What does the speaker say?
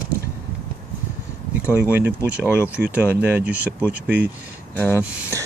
Because when you put oil filter in there, you're supposed to be.